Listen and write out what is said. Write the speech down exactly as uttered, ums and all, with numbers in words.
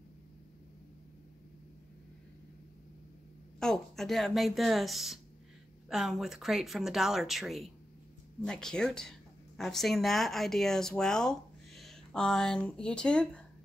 Oh, I did. I made this um, with crate from the Dollar Tree. Isn't that cute? I've seen that idea as well on YouTube.